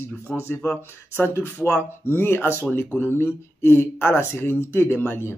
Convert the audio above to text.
Du franc CFA, sans toutefois nuire à son économie et à la sérénité des Maliens.